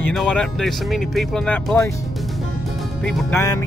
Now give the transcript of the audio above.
You know what? There's so many people in that place. People dying to